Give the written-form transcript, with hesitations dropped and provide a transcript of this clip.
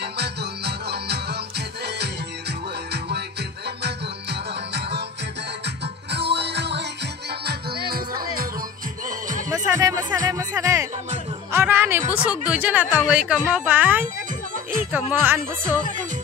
Mwsare, mwsare, mwsare. Oro ani busuk dui jona tongo, iko mo bai. Iko mo ani busuk.